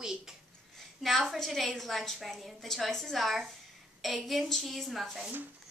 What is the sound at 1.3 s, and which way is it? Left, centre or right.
A woman's voice, centre.